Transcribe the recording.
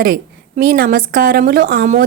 మీ నమస్కారములు.